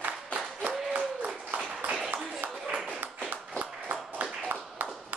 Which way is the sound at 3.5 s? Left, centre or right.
Right.